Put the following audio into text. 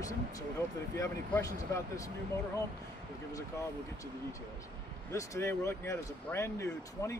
So we hope that if you have any questions about this new motorhome, you'll give us a call. We'll get you the details. This today we're looking at is a brand new